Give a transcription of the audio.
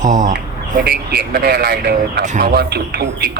พ่อ ไม่ได้เขียนไม่ได้อะไรเลยครับ ครับ เพราะว่าจุดธูปที่